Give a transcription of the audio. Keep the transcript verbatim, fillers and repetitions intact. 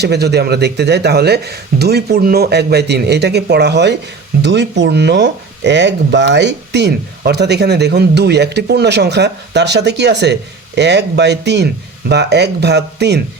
হিসেবে যদি আমরা দেখতে যাই তাহলে দুই পূর্ণ এক বাই তিন, এটাকে পড়া হয় দুই পূর্ণ এক বাই তিন। অর্থাৎ এখানে দেখুন দুই একটি পূর্ণ সংখ্যা, তার সাথে কি আছে এক বাই তিন বা এক ভাগ তিন।